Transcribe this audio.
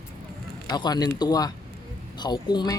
เอาก่อนหนึ่งตัว เผากุ้งแม่